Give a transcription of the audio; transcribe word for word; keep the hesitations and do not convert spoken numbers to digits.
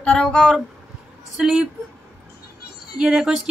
होगा। और स्लीव ये देखो इसकी।